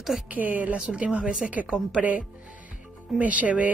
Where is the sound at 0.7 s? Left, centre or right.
Centre.